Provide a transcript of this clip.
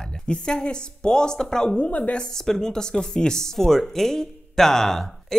E se a resposta para alguma dessas perguntas que eu fiz for eita,